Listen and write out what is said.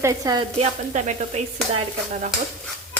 त्याच्यावरती आपण tomato पेस्टसुद्धा add करणार आहोत.